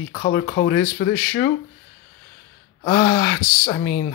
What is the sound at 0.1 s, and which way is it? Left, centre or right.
Speech, left.